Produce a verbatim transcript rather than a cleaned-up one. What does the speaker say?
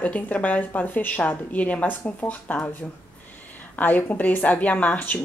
Eu tenho que trabalhar de sapato fechado e ele é mais confortável. Aí eu comprei esse, a Via Marte.